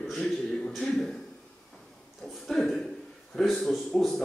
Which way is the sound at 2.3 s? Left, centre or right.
Centre.